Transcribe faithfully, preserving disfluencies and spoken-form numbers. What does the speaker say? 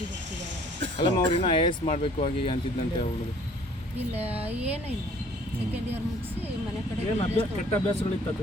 ಹೋಗ್ತಿದ್ದಾಳೆ. ಅಲ್ಲಮ್ಮ, ಅವ್ರು ಇನ್ನೂ I A S ಮಾಡಬೇಕು ಹಾಗೆ ಹೀಗೆ ಅಂತಿದ್ದಂತೆ ಅವಳು. ಇಲ್ಲ, ಏನೂ ಇಲ್ಲ. ಸೆಕೆಂಡ್ ಇಯರ್ ಮುಗಿಸಿ ಮನೆ ಕಡೆ. ಏನು ಅಭ್ಯಾಸ, ಕೆಟ್ಟ ಅಭ್ಯಾಸಗಳಿತ್ತ?